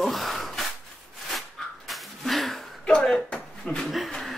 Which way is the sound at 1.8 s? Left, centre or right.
Centre.